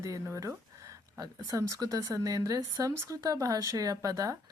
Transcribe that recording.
ಎನ್ನುವರು. ಸಂಸ್ಕೃತ ಸಂಧಿ ಅಂದರೆ ಸಂಸ್ಕೃತ ಭಾಷೆಯ ಪದ.